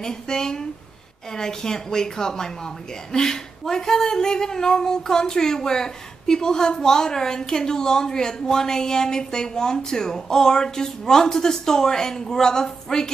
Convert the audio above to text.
Anything, and I can't wake up my mom again. Why can't I live in a normal country where people have water and can do laundry at 1 a.m. if they want to? Or just run to the store and grab a freaking